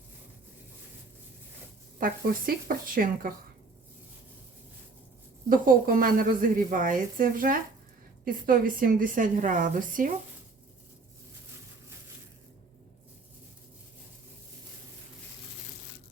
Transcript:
Так, по всіх перчинках. Духовка у мене розігрівається вже під 180 градусів.